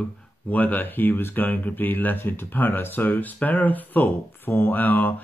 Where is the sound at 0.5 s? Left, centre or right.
Left.